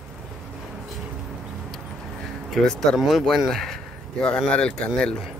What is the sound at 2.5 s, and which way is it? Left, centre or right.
Speech, centre.